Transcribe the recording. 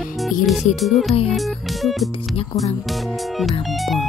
Iris itu tuh kayak itu pedesnya kurang nampol.